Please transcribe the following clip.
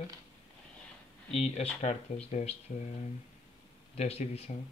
E as cartas desta edição.